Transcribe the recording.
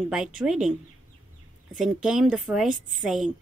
By trading. Then came the first, saying,